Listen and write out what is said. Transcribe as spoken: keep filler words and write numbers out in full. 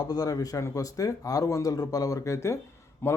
ధర విషయానికి వస్తే ఆరు వందల రూపాయల వరకు అయితే.